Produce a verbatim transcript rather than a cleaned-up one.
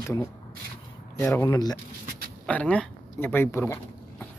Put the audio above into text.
வேறு ஒன்றும் இல்லை. பாருங்க, இங்கே பைப் இருக்கும்.